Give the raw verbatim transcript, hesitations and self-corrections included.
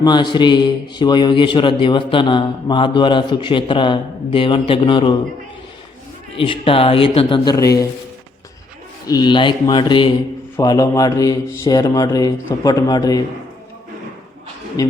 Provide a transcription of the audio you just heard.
ಶ್ರೀ ಶಿವಯೋಗೇಶ್ವರ ದೇವಸ್ಥಾನ, ಮಹಾದ್ವಾರ, ಸುಕ್ಷೇತ್ರ ದೇವನ ತೆಗ್ನೂರು. ಇಷ್ಟ ಆಗೈತಂತಂದ್ರೆ ರೀ ಲೈಕ್ ಮಾಡಿರಿ, ಫಾಲೋ ಮಾಡಿರಿ, ಶೇರ್ ಮಾಡಿರಿ, ಸಪೋರ್ಟ್ ಮಾಡಿರಿ. ನಿಮ್ಮ.